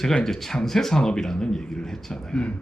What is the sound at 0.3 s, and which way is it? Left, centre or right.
A man's voice, centre.